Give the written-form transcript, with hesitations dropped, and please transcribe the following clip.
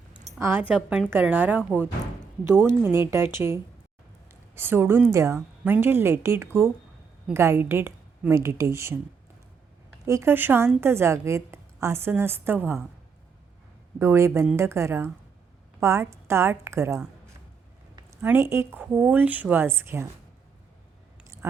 आज आपण करणार आहोत 2 मिनिटाचे सोडून द्या म्हणजे let it go guided meditation. एका शांत जागेत आसनस्थ व्हा. डोळे बंद करा, पाठ ताठ करा आणि एक खोल श्वास घ्या.